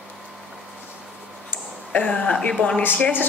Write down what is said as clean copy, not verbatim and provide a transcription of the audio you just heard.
Λοιπόν, οι σχέσεις